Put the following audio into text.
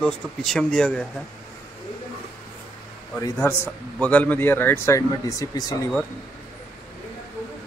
दोस्तों पीछे में दिया गया है और इधर बगल में दिया राइट साइड में DCPC liver.